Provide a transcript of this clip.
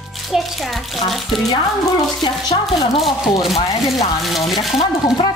Schiacciato. A triangolo schiacciato è la nuova forma dell'anno. Mi raccomando, comprate.